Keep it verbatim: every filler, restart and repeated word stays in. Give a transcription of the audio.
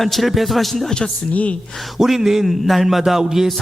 잔치를 배설하신다 하셨으니 우리는 날마다 우리의.